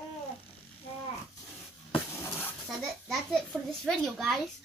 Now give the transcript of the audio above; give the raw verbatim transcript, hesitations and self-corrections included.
So that, that's it for this video, guys.